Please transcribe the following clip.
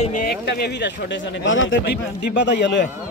একটা মেয়ে ভিড়া শর্টে। বাজাতে ডিব্বা দাইয়া লয়।